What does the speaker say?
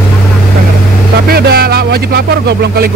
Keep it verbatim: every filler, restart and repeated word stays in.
Tangerang. Tapi udah wajib lapor gue belum ke lingkungan.